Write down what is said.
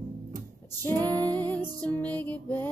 A chance to make it better.